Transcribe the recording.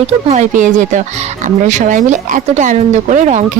দেখে ভয় পেয়ে যেত। আমরা সবাই মিলে এতটা আনন্দ করে রং।